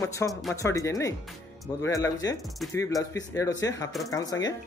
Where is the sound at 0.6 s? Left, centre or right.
Centre.